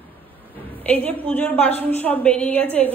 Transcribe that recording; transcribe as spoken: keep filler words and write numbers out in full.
এই যে পুজোর বাসন সব বেরিয়ে গেছে।